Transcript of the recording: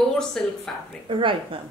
Pure silk fabric. Right, ma'am.